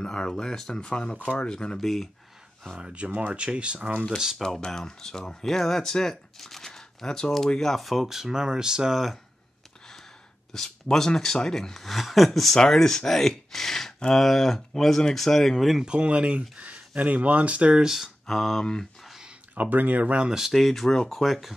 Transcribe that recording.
Our last and final card is going to be Ja'Marr Chase on the Spellbound. So, yeah, that's it. That's all we got, folks. Remember, this wasn't exciting. Sorry to say. Wasn't exciting. We didn't pull any monsters. I'll bring you around the stage real quick.